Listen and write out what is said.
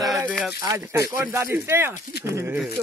Ai, tá acordado e tem.